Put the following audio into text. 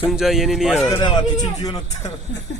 Tuncay yeniliyor. Başka ne var? Üçüncüyü unuttum.